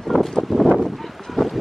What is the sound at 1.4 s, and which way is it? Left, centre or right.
Boat, centre.